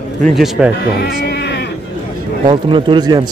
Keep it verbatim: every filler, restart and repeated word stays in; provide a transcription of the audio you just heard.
Bugun kech payt, xudo xohlasa. Olti million to'rt yuzga ham.